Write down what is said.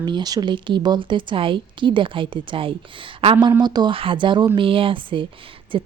আমি আসলে কি বলতে চাই, কি দেখাইতে চাই? আমার মতো হাজারো মেয়ে আছে যে।